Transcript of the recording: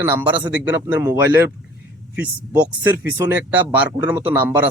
Number আছে, দেখবেন আপনার মোবাইলের বক্সের পিছনে একটা বারকোডের মতো নাম্বার।